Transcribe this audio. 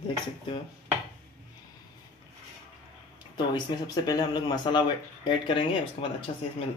देख सकते हो। तो इसमें सबसे पहले हम लोग मसाला ऐड करेंगे, उसके बाद अच्छा से इसमें।